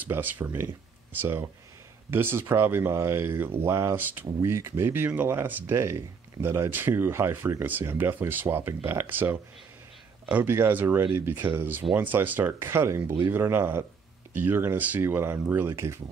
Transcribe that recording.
Best for me. So this is probably my last week, maybe even the last day that I do high frequency. I'm definitely swapping back. So I hope you guys are ready, because once I start cutting, believe it or not, you're going to see what I'm really capable.